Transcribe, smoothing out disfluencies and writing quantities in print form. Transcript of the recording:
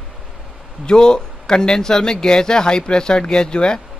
जो कंडेंसर में गैस है, high pressured gas जो है।